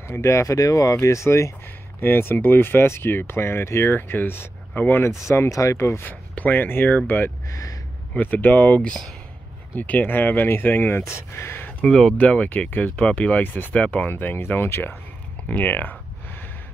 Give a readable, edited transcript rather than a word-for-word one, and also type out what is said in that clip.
A daffodil, obviously, and some blue fescue planted here because I wanted some type of plant here, but with the dogs, you can't have anything that's a little delicate because puppy likes to step on things, don't you? Yeah.